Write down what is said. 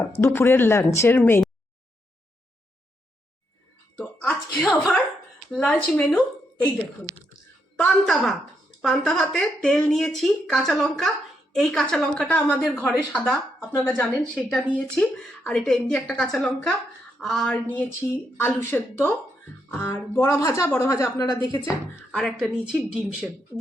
দুপুরের লাঞ্চের মেনু। তো আজকে আমার লাঞ্চ মেনু এই দেখুন, পান্তা ভাত। পান্তা ভাতে তেল নিয়েছি, কাঁচা লঙ্কা, এই কাঁচা লঙ্কাটা আমাদের ঘরে সাদা, আপনারা জানেন, সেটা নিয়েছি। আর এটা এমনি একটা কাঁচা লঙ্কা। আর নিয়েছি আলু সেদ্ধ, আর বড়া ভাজা, বড় ভাজা আপনারা দেখেছেন। আর একটা নিয়েছি ডিম সেদ্ধ।